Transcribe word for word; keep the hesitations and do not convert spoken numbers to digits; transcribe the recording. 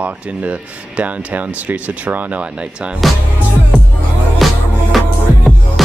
Walked into downtown streets of Toronto at nighttime.